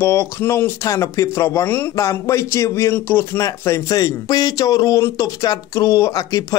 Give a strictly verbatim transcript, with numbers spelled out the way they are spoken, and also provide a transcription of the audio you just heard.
បរក្នុងស្ថានភាពស្រវឹង ដើម្បីជៀសវាងគ្រោះថ្នាក់ផ្សេងៗ។ ពីរ ចូលរួមទប់ស្កាត់គ្រោះអគ្គិភ័យ។